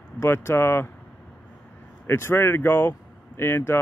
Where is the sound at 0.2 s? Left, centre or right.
Left.